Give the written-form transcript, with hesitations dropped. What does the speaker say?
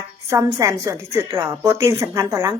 ซ่อมแซมส่วนที่สึกหรอ โปรตีนสำคัญต่อร่าง